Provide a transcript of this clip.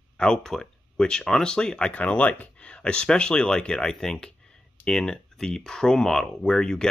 output, which honestly I kind of like. I especially like it, I think, in the Pro model where you get